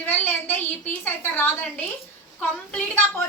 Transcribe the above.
వేలు లేదే ఈ పీస్ అయితే రాదండి. కంప్లీట్ గా.